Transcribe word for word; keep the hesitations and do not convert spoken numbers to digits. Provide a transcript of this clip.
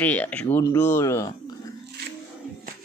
Si Gundul.